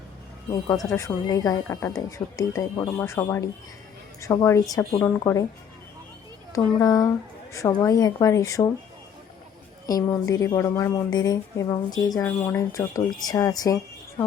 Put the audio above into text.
এই কথাটা শুনলেই গায়ে কাটা দেয়। সত্যিই তাই, বড় মা সবারই সবার ইচ্ছা পূরণ করে। তোমরা সবাই একবার এসো এই মন্দিরে, বড়মার মন্দিরে, এবং যে যার মনের যত ইচ্ছা আছে সব।